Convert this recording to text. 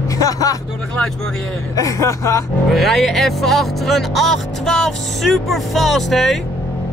Door de geluidsbarrière. We rijden even achter een 812 superfast, hé.